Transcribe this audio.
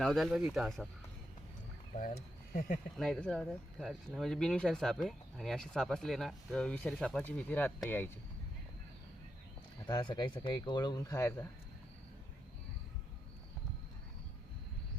नाव द्यायला पाहिजे इथं असा. नाही, तसं राहू द्या, काय अडचण नाही. म्हणजे बिनविषारी साप आहे आणि असे साप असले ना तर विषारी सापाची भीती राहत नाही यायची. आता सकाळी सकाळी कवळवून खायचा.